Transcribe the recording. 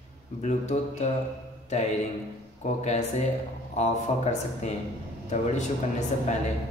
Bluetooth tearing को कैसे of कर सकते हैं। तो वीडियो शुरू करने से पहले।